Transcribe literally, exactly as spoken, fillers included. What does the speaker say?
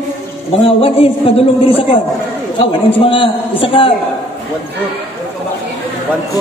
Mga one inch padulong diri sa kwan. Ah, one inch mga isa ka. One foot. One foot.